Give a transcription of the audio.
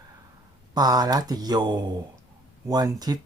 Pāratiyo